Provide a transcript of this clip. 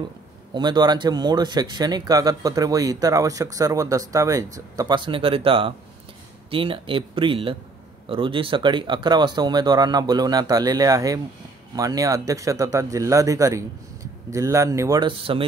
उमेदवारांचे मूळ शैक्षणिक कागदपत्रे व इतर आवश्यक सर्व दस्तावेज तपासणीकरिता 3 एप्रिल रोजी सकाळी 11 वाजता उमेदवारांना बोलवण्यात आलेले आहे. माननीय अध्यक्ष तथा जिल्हाधिकारी, जिल्हा निवड समिती.